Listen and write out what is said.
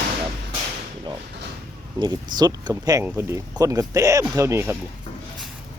ครับพี่น้อง นี่ก็สุดกำแพงพอดี คนก็เต็มแถวนี้ครับนี่